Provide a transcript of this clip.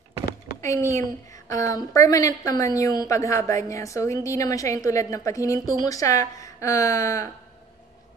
I mean, permanent naman yung paghaba niya. So, hindi naman siya yung tulad ng pag hininto mo siya,